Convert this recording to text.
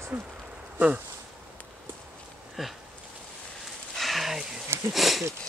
응.